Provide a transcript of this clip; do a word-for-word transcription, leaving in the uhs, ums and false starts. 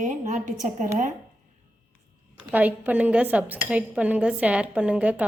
நாட்டு சர்க்கரை. லைக் பண்ணுங்கள், சப்ஸ்கிரைப் பண்ணுங்கள், ஷேர் பண்ணுங்கள்.